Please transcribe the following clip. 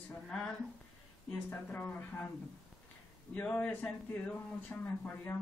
Y está trabajando. Yo he sentido mucha mejoría.